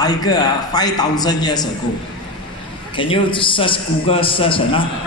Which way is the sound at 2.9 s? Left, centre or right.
Centre.